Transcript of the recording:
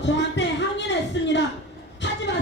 저한테 항의를 했습니다. 하지.